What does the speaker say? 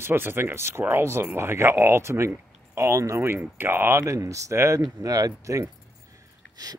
Supposed to think of squirrels as like an ultimate all-knowing God instead? I think.